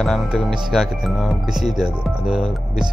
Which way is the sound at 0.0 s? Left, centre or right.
Centre.